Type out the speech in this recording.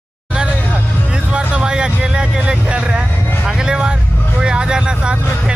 अगर इस बार तो भाई अकेले अकेले खेल रहे हैं, अगले बार कोई आ जाना साथ में।